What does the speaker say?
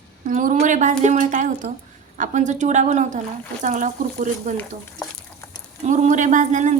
मुरमुरे भाजल्यामुळे काय होतं, आपण जो चिवडा बनवतो ना तो चांगला कुरकुरीत बनतो. मुरमुरे भाजल्यानंतर.